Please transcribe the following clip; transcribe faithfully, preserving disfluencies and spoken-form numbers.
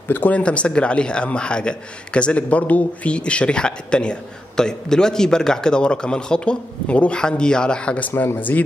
بتكون انت مسجل عليها اهم حاجة. كذلك برضو في الشريحة الثانية. طيب دلوقتي برجع كده ورا كمان خطوة وأروح عندي على حاجة اسمها المزيد.